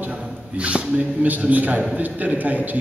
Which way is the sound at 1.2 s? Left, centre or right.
Right.